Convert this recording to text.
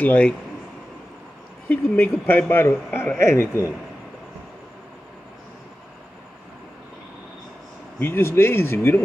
Like, he could make a pipe out of anything. We just lazy. We don't